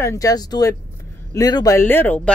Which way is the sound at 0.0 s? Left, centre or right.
Centre.